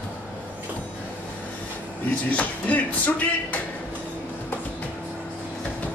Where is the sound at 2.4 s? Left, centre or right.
Left.